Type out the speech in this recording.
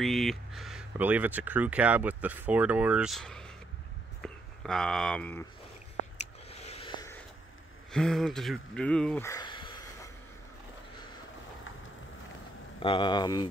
I believe it's a crew cab with the four doors.